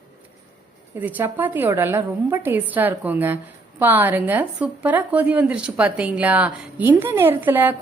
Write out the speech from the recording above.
இது சப்பாத்தியோடெல்லாம் ரொம்ப டேஸ்டாக இருக்குங்க. பாருங்க, சூப்பராக கொதி வந்துருச்சு பார்த்தீங்களா? இந்த நேரத்தில்.